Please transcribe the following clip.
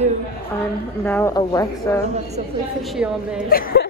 I'm now Alexa. Alexa, play Fishy on me.